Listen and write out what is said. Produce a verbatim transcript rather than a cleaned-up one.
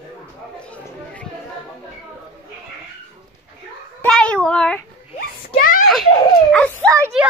There you are. You scared me! I saw you.